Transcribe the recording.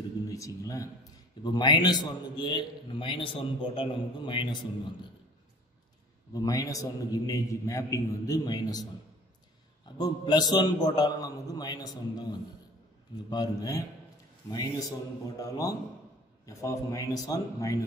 இருக்குன்னு வச்சிங்களேன். இப்போ மைனஸ் ஒன்னுக்கு இந்த மைனஸ் ஒன் போட்டால் நமக்கு மைனஸ் ஒன் வந்தது. இப்போ மைனஸ் ஒன்னுக்கு இமேஜ் மேப்பிங் வந்து மைனஸ் ஒன். அப்போ ப்ளஸ் ஒன் போட்டாலும் நமக்கு மைனஸ் ஒன் தான் வந்தது. இங்கே பாருங்கள், மைனஸ் ஒன் போட்டாலும் f of minus one minus.